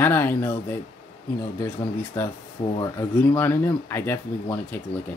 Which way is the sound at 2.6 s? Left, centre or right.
Left.